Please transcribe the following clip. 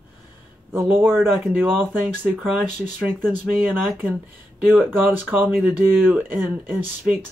the Lord. I can do all things through Christ who strengthens me, and I can do what God has called me to do and speak to